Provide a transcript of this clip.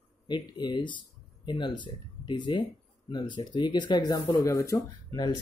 It is a null set, it is a null set. तो ये किसका example हो गया बच्चों, नल।